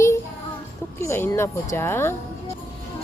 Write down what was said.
토끼가 있나 보자.